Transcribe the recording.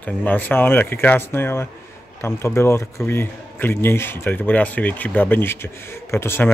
Ten Marsa Alam je taky krásný, ale tam to bylo takový klidnější. Tady to bude asi větší brabeniště. Proto jsem